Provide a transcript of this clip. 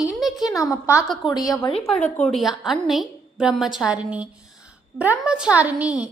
இன்னைக்கு நாம் பார்க்கக்கூடிய வழிபடக்கூடிய அன்னை பிரம்மச்சாரிணி. பிரம்மச்சாரிணி